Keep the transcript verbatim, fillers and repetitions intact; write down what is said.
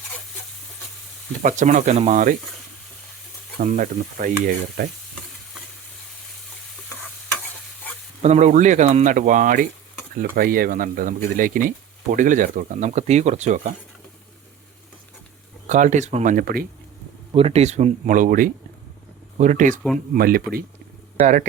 ഇതിന്റെ പച്ചമണമൊക്കെ ഒന്ന് മാറി നന്നായിട്ടൊന്ന് ഫ്രൈ ആയി വരട്ടെ. അപ്പോൾ നമ്മുടെ ഉള്ളിയൊക്കെ നന്നായിട്ട് വാടി നല്ല ഫ്രൈ ആയി വന്നിട്ടുണ്ട്. നമുക്കിതിലേക്കിനി പൊടികൾ ചേർത്ത് കൊടുക്കാം. നമുക്ക് തീ കുറച്ച് വെക്കാം. കാൽ ടീസ്പൂൺ മഞ്ഞൾപ്പൊടി, ഒരു ടീസ്പൂൺ മുളക് പൊടി, ഒരു ടീസ്പൂൺ മല്ലിപ്പൊടി, അര.